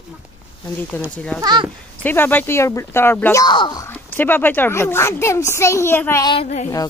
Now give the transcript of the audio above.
Nandito na sila. Okay. Say bye-bye to our vlog. No! Say bye-bye to our vlog. I want them to stay here forever.